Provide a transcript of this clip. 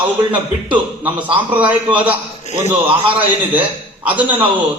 ಅವುಗಳನ್ನ ಬಿಟ್ಟು ನಮ್ಮ ಸಾಂಪ್ರದಾಯಿಕವಾದ ಒಂದು ಆಹಾರ ಏನಿದೆ ಅದನ್ನ ನಾವು.